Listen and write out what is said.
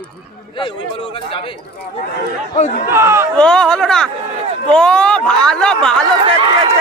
ও হলো না, ও ভালো ভালো সেভ দিয়েছে।